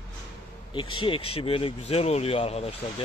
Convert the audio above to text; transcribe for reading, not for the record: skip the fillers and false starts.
Ekşi ekşi böyle güzel oluyor arkadaşlar.